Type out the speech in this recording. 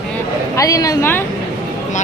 அது என்னதுமா?